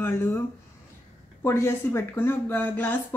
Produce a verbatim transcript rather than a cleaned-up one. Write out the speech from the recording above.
వాళ్ళు పొడి చేసి పెట్టుకుని ఒక గ్లాస్.